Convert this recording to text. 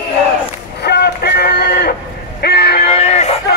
শান্তি।